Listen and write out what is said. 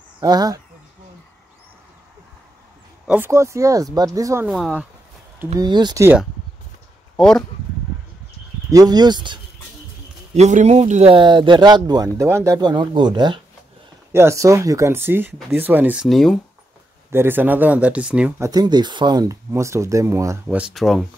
Uh-huh. Of course, yes, but this one were to be used here. Or you've removed the ragged one, the one that were not good, eh? Yeah, so you can see this one is new. There is another one that is new. I think they found most of them were strong.